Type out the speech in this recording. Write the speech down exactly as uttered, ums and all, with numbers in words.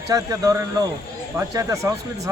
పాశ్చాత్య ధోరణిలో పాశ్చాత్య సంస్కృతి.